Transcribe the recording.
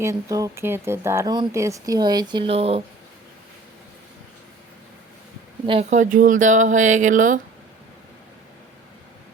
কিন্তু খেতে দারুণ টেস্টি হয়েছিল। দেখো ঝুল দেওয়া হয়ে গেল।